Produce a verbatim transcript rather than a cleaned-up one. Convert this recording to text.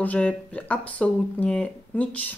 Že, že absolútne nič.